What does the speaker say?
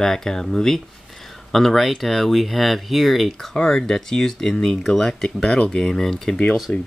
Back movie. On the right, we have here a card that's used in the Galactic Battle game and can be also